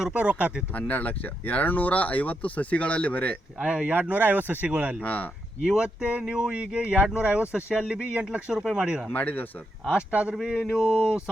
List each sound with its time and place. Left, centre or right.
0.1 s speech: right
0.7 s speech: left
3.6 s speech: centre
3.9 s speech: right
4.7 s speech: centre
5.0 s speech: left
5.6 s speech: centre
8.5 s speech: centre
9.1 s speech: left
9.9 s speech: right